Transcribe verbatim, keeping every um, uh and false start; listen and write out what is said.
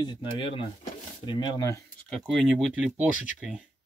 Наверное, примерно с какой-нибудь липошечкой.